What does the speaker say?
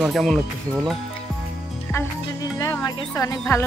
তোমার কেমন লাগতেছে বলো? আলহামদুলিল্লাহ, আমার কাছে অনেক ভালো।